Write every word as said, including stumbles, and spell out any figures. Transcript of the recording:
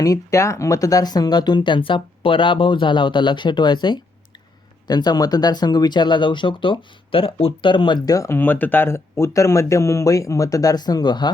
आणि त्या मतदारसंघातून त्यांचा पराभव झाला होता. लक्षात ठेवायचं आहे, त्यांचा मतदारसंघ विचारला जाऊ शकतो, तर उत्तर मध्य मतदार उत्तर मध्य मुंबई मतदारसंघ हा.